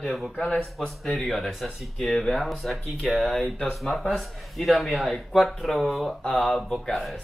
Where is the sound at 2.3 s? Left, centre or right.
Centre.